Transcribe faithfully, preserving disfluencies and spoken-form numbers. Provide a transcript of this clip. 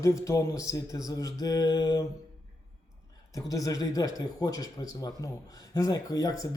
В тонусі, ти завжди. Ти кудись завжди йдеш, ти хочеш працювати. Ну, я не знаю, як це.